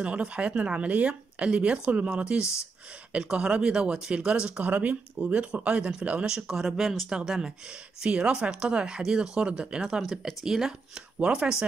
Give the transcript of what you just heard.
سنة أولى في حياتنا العملية. اللي بيدخل المغناطيس الكهربي دوت في الجرس الكهربي، وبيدخل أيضا في الأوناش الكهربائية المستخدمة في رفع القطع الحديد الخردة لأنها طبعا بتبقى تقيلة، ورفع.